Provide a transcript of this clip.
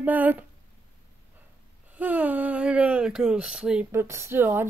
Bed. I gotta go to sleep, but still, I'm